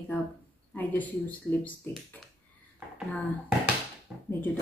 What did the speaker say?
Makeup. I just use lipstick na medyo.